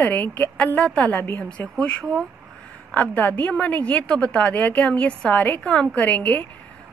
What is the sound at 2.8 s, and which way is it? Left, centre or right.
A woman's voice, centre.